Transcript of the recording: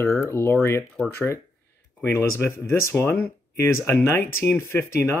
Laureate portrait, Queen Elizabeth. This one is a 1959.